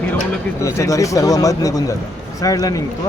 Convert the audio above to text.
याच्याद्वारे सर्व मध निघून जातं. साईडला निघतो.